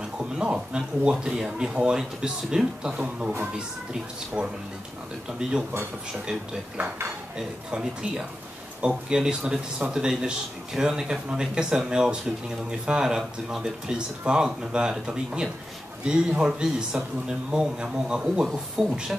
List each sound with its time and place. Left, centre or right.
0.2 s speech: centre
4.4 s speech: centre
7.3 s speech: centre